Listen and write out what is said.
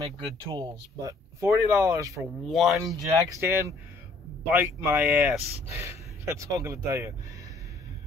Make good tools, but $40 for one jack stand, bite my ass. That's all I'm gonna tell you.